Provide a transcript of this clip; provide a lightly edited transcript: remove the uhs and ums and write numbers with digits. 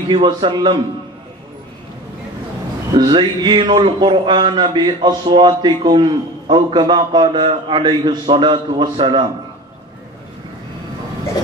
وسلم زينوا القرآن بأصواتكم أو كما قال عليه الصلاة والسلام.